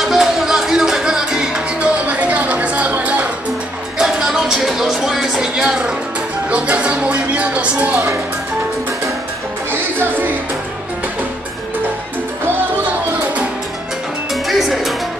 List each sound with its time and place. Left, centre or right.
0.0 s music: centre
4.0 s music: centre
9.7 s music: right
14.3 s music: centre